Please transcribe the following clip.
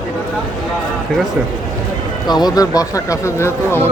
ঠিক আছে। তো আমাদের বাসা কাছে যেহেতু আমাদের।